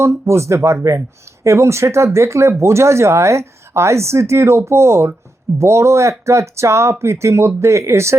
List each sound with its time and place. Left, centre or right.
0.0 s speech: right